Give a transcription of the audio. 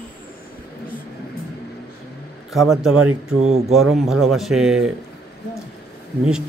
খাবার দাবার একটু গরম ভালোবাসে, মিষ্টি।